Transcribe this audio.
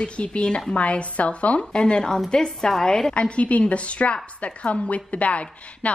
Keeping my cell phone. And then on this side, I'm keeping the straps that come with the bag. Now,